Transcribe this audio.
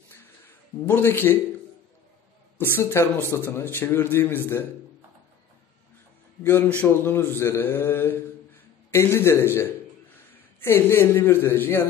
Buradaki ısı termostatını çevirdiğimizde görmüş olduğunuz üzere 50 derece, 50-51 derece, yani.